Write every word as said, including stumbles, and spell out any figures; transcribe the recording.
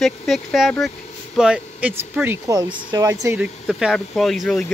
Thick, thick fabric, but it's pretty close. So I'd say the, the fabric quality is really good.